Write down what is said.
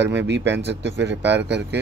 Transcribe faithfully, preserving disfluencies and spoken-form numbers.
में भी पहन सकते हो फिर रिपेयर करके।